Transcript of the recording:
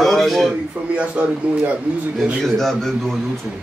You feel me? I started doing y'all music and shit. Niggas that been doing YouTube.